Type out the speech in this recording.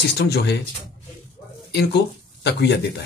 System जो है इनको तकवीत देता है।